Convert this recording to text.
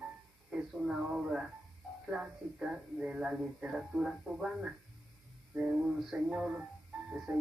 Que es una obra clásica de la literatura cubana, de un señor que se